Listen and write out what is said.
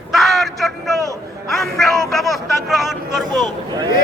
তার জন্য আমরাও ব্যবস্থা গ্রহণ করব।